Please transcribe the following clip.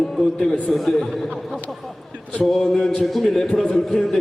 때가 있었는데 저는 제 꿈이 래퍼라 생각했는데.